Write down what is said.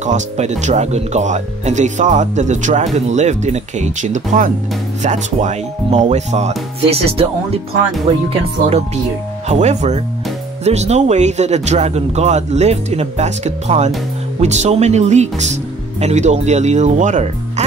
Caused by the dragon god, and they thought that the dragon lived in a cage in the pond. That's why Moe thought, this is the only pond where you can float a beard. However, there's no way that a dragon god lived in a basket pond with so many leaks and with only a little water.